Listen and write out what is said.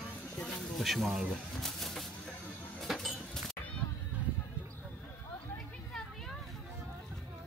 Başım ağrıdı.